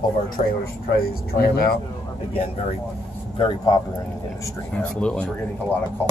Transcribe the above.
Of our trailers to try them out. Again, very, very popular in the industry now. Absolutely. So we're getting a lot of calls.